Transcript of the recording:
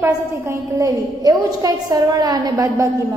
પાસેથી કંઈક લેવી. એવું જ કંઈક સરવાળા અને બાદબાકીમાં.